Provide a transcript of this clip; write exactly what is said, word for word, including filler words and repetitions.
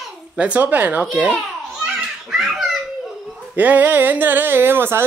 Let's open. Okay. ఏ ఏ ఏందిరా రే, ఏమో.